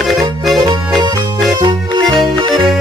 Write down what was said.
(no speech)